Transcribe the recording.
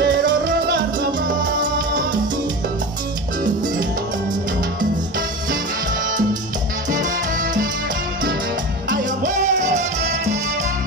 Quiero robar jamás. Ay, amor.